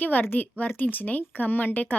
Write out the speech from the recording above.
వర్తించినాయి. Come అంటే.